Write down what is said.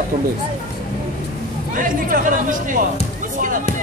Tombé.